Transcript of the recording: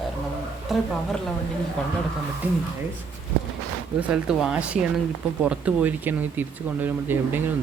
കാരണം അത്ര പവറുള്ള വണ്ടി എനിക്ക് കൊണ്ടു നടക്കാൻ പറ്റുന്നില്ല ഗൈസ്. ഒരു സ്ഥലത്ത് വാഷ് ചെയ്യണമെങ്കിൽ ഇപ്പോൾ പുറത്ത് പോയിരിക്കുകയാണെങ്കിൽ തിരിച്ച് കൊണ്ടുവരുമ്പോഴത്തേക്ക് എവിടെയെങ്കിലും.